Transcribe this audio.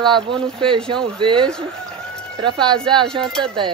Lavando o feijão verde para fazer a janta dela.